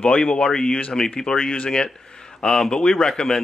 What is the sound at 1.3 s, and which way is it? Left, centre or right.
A man's voice, left.